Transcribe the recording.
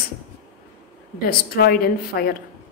Destroyed in fire.